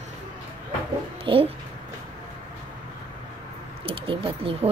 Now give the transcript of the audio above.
फिर इतनी पतली हो।